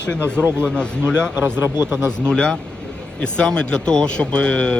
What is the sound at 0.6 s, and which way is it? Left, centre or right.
Speech, centre.